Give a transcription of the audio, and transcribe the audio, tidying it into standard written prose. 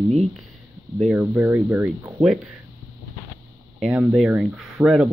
Unique. They are very, very quick, and they are incredible.